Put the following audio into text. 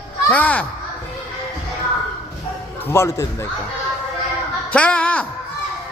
자! 두 발로 뛰어야 된다니까. 자!